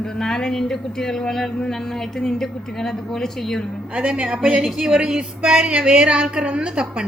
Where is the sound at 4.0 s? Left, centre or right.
Right.